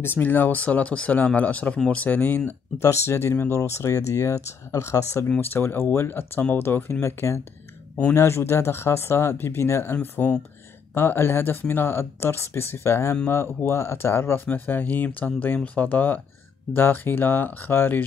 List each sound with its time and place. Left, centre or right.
0.0 s speech: left
2.8 s speech: left
5.4 s speech: left
11.0 s speech: left
14.4 s speech: left